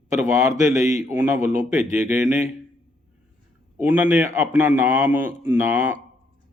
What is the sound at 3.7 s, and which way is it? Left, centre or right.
Speech, centre.